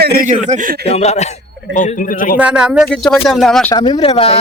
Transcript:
আমরা, ও, তুমি কিছু কও। না, না, আমিও কিচ্ছু কইতাম না, আমার শামিম রে ভাই।